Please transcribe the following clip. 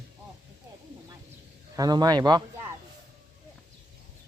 ออกแท้ๆได้หน่อไม้ หาหน่อไม้บ่ บ่ยาก